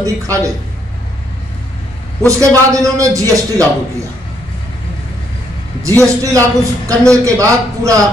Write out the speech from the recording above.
खा गई। उसके बाद इन्होंने जीएसटी लागू किया। जीएसटी लागू करने के बाद पूरा